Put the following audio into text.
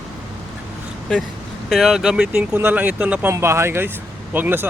Eh, kaya gamitin ko na lang ito na pambahay, guys. Wag na sa